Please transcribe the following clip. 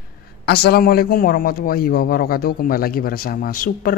Assalamualaikum warahmatullahi wabarakatuh. Kembali lagi bersama Super.